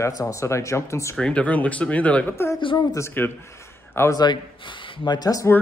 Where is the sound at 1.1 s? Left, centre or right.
Centre.